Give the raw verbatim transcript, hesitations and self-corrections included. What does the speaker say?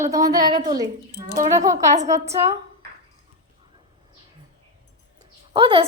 তোমাদের আগে তুলি, তোমরা খুব কাজ করছো। ও।